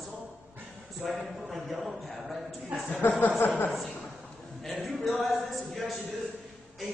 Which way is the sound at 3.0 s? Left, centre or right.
Left.